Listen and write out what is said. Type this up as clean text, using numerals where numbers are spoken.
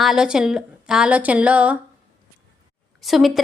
ఆలోచనలో సుమిత్ర.